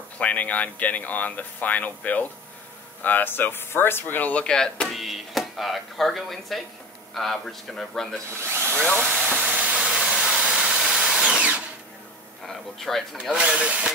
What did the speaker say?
Planning on getting on the final build. So first we're going to look at the cargo intake. We're just going to run this with a drill. We'll try it from the other end.